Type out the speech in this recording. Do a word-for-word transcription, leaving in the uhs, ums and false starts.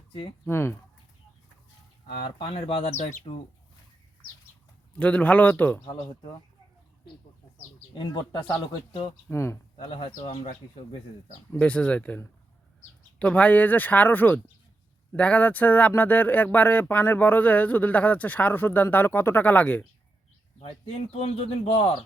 হুম। আর পানের বাজারটা একটু যদি ভালো হতো, ভালো হতো, ইনপোর্টটা চালু করতো, হুম, তাহলে হয়তো আমরা কৃষক বেঁচে যেতাম, বেঁচে যাইতেন। তো ভাই, এই যে সার ওষুধ দেখা যাচ্ছে যে আপনাদের একবারে পানের বরজে যদি দেখা যাচ্ছে সার ওষুধ দেন তাহলে কত টাকা লাগে? ভাই তিন পন যদি বর।